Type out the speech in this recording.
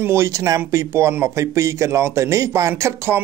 1ឆ្នាំ2022កន្លងទៅនេះ បានខិតខំ។